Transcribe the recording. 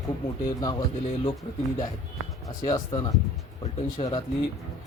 खूप मोठे नावाजलेले लोकप्रतिनिधी आहेत. असे असताना फलटण शहरातली